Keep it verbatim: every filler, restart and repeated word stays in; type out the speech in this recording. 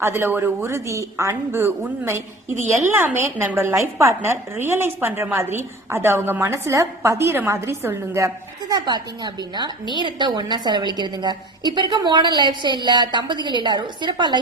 அதுல ஒரு உறுதி, அன்பு, உண்மை, இது எல்லாமே நம்மளோட life partner realise பண்ற மாதிரி, அது அவங்க மனசுல பதியிற மாதிரி சொல்லணுங்க. அடுத்ததா பாத்தீங்க அப்படின்னா நேரத்தை ஒன்னா செலவழிக்கிறதுங்க. இப்ப இருக்க மாடர்ன் லைஃப் ஸ்டைல்ல தம்பதிகள் எல்லாரும் சிறப்பா லைஃப்.